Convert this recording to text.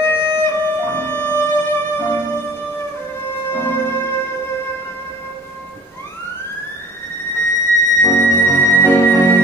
(no speech)